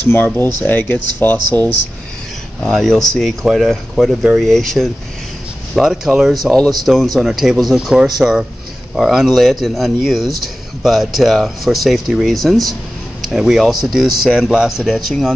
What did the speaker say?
Marbles, agates, fossils. You'll see quite a variation. A lot of colors. All the stones on our tables, of course, are unlit and unused, but for safety reasons. And we also do sandblasted etching on